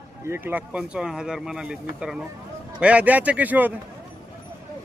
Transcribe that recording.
1,55,000 म्हणालेत मित्रांनो. भैया, द्यायचे कशी होत?